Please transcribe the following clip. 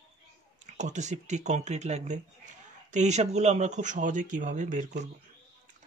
কত সিফটি কংক্রিট লাগবে। তো এই হিসাবগুলো আমরা খুব সহজে কিভাবে বের করব।